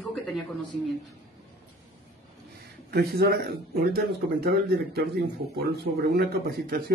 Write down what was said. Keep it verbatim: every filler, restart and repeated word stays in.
Dijo que tenía conocimiento. Regidora, ahorita nos comentaba el director de Infopol sobre una capacitación.